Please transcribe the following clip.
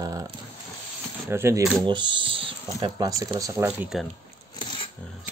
Harusnya dibungkus pakai plastik resek lagi kan. Nah,